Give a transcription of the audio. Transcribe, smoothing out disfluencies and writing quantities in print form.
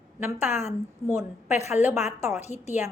น้ำตาล หม่น ไปคัลเลอร์บาร์ต่อที่เตียง